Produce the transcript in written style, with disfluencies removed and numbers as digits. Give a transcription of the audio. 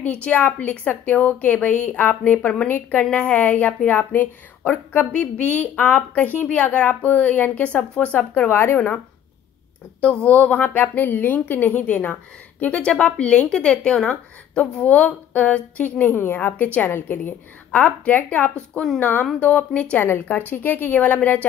नीचे आप लिख सकते हो कि भाई आपने परमानेंट करना है या फिर आपने, और कभी भी आप कहीं भी अगर आप यानी कि सब फॉर सब करवा रहे हो ना, तो वो वहाँ पे आपने लिंक नहीं देना, क्योंकि जब आप लिंक देते हो ना तो वो ठीक नहीं है आपके चैनल के लिए। आप डायरेक्ट आप उसको नाम दो अपने चैनल का, ठीक है, कि ये वाला मेरा।